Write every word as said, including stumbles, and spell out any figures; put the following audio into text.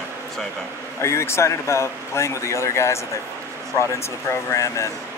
Same thing. Are you excited about playing with the other guys that they've brought into the program and